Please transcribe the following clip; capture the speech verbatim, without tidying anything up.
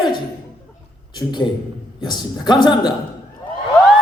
에너지 준케이였습니다. 감사합니다.